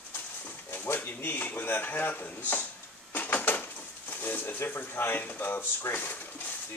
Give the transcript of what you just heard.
And what you need when that happens is a different kind of scraper.